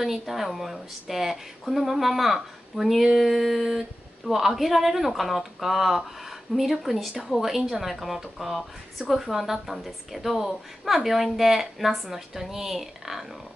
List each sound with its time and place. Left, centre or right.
0.0 s a woman's voice: centre